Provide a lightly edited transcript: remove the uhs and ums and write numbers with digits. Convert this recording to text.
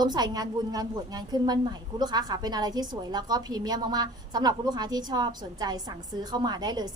วมใส่งานบุญงานบวชงานขึ้นบ้านใหม่คุณลูกค้าค่ะเป็นอะไรที่สวยแล้วก็พรีเมียมมากๆสำหรับคุณลูกค้าที่ชอบสนใจสั่งซื้อเข้ามาได้เลย